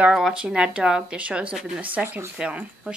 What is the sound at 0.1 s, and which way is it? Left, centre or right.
Speech, centre.